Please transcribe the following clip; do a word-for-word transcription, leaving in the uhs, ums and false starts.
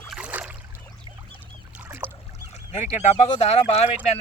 దీనికి డబ్బాకు దారం బాగా పెట్టినా.